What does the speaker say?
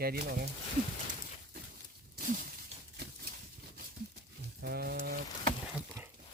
ดินออกนะ ครับ ครับ